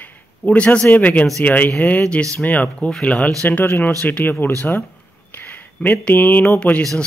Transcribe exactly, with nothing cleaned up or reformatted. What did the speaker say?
उड़ीसा से ये वैकेंसी आई है, जिसमें आपको फ़िलहाल central university of Orissa में तीनों पोजीशंस।